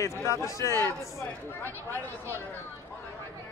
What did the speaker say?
Without the shades. Right in the corner.